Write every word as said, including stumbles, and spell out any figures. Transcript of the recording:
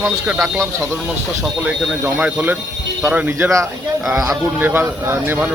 মানুষকে ডাকলাম, সাধারণ মানুষরা সকলে এখানে জমায়েত হলেন। তারা নিজেরা আহ, আগুন নেভা আহ, নেভানোর।